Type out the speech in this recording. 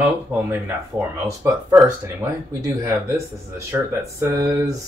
Well, maybe not foremost, but first anyway, we do have this. This is a shirt that says